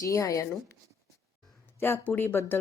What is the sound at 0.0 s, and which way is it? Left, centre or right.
Speech, left.